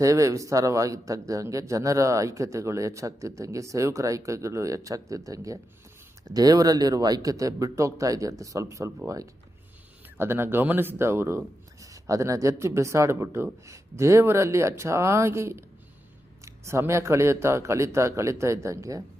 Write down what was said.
ಸೇವೆ ವಿಸ್ತಾರವಾಗಿ ತಗ್ದಂಗೆ, ಜನರ ಐಕ್ಯತೆಗಳು ಹೆಚ್ಚಾಗ್ತಿದ್ದಂಗೆ, ಸೇವಕರ ಐಕ್ಯತೆಗಳು ಹೆಚ್ಚಾಗ್ತಿದ್ದಂಗೆ, ದೇವರಲ್ಲಿರುವ ಐಕ್ಯತೆ ಬಿಟ್ಟೋಗ್ತಾ ಇದೆಯಂತೆ ಸ್ವಲ್ಪ ಸ್ವಲ್ಪವಾಗಿ. ಅದನ್ನು ಗಮನಿಸಿದ ಅವರು ಅದನ್ನು ಎತ್ತಿ ಬಿಸಾಡ್ಬಿಟ್ಟು ದೇವರಲ್ಲಿ ಹೆಚ್ಚಾಗಿ ಸಮಯ ಕಳೆಯುತ್ತಾ ಕಳೀತಾ ಕಳೀತಾ ಇದ್ದಂಗೆ.